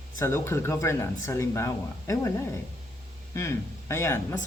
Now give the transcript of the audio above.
Sa local governance, halimbawa, eh wala eh. Ayan, mas